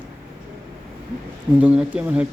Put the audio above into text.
운동이나 게임을 할.